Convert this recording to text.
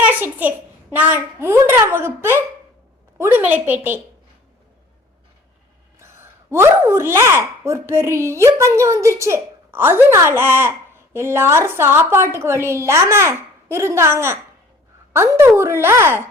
Safe. நான் 3ஆம் வகுப்பு, உடுமலைப்பேட்டை. ஒரு ஊர்ல ஒரு பெரிய பஞ்சம் வந்துருச்சு. அதனால எல்லாரும் சாப்பாட்டுக்கு வழி இல்லாம இருந்தாங்க. அந்த ஊர்ல